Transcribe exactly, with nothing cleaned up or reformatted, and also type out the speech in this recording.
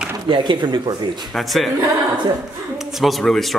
Yeah, it came from Newport Beach. That's it. That's it. It smells really strong.